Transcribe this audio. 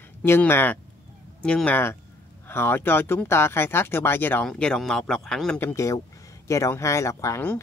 Nhưng mà họ cho chúng ta khai thác theo 3 giai đoạn. Giai đoạn 1 là khoảng 500 triệu, giai đoạn 2 là khoảng